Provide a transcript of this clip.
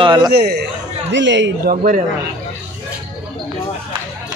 দিলেই ডগ বেড়ে।